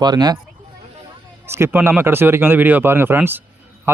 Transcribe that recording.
பாருங்கள். ஸ்கிப் பண்ணாமல் கடைசி வரைக்கும் வந்து வீடியோ பாருங்கள் ஃப்ரெண்ட்ஸ்.